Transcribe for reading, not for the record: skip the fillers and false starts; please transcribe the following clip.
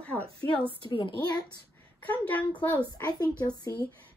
How it feels to be an ant. Come down close, I think you'll see.